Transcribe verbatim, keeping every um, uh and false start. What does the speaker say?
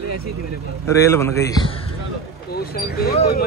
Rail बन गई।